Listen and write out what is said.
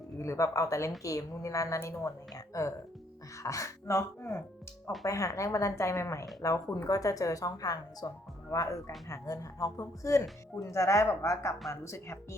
หรือแบบเอาแต่เล่นเกมนู่นนี่นั่นนั่นนี่โน่นอะไรเงี้ยเออนะคะเนาะออกไปหาแรงบันดาลใจใหม่ๆ แล้วคุณก็จะเจอช่องทางในส่วนของแบบว่าเออการหาเงินหาทองเพิ่มขึ้น คุณจะได้แบบว่ากลับมารู้สึก happy.